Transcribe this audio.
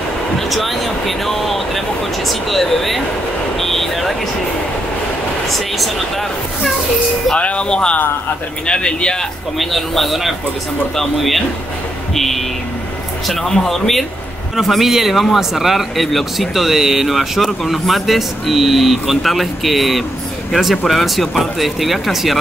En 8 años que no traemos cochecito de bebé y la verdad que se hizo notar. Ahora vamos a terminar el día comiendo en un McDonald's porque se han portado muy bien y ya nos vamos a dormir. Bueno, familia, les vamos a cerrar el blogcito de Nueva York con unos mates y contarles que gracias por haber sido parte de este viaje. Hacía